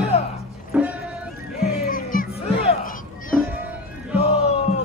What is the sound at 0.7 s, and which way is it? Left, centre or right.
Music, centre.